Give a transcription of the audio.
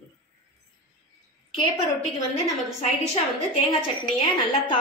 கேப்ப ரொட்டிக்கு வந்து நமக்கு சைடிஷாக வந்து தேங்காய் சட்னியை நல்லா.